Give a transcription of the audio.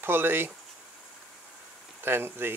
Pulley, then the